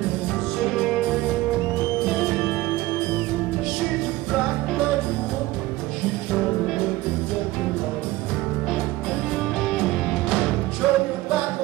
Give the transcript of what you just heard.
She's a black magic woman. She's trying to make the devil out of me. Turn your back.